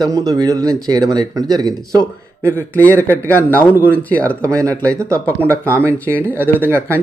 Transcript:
ఇంతకుముందు వీడియోలో నేను చేయడం అనేటువంటి జరిగింది. సో మీకు క్లియర్ కట్గా నౌన్ గురించి అర్థమైనట్లయితే తప్పకుండా కామెంట్ చేయండి. అదేవిధంగా.